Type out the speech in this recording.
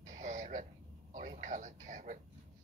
carrot, orange color carrot.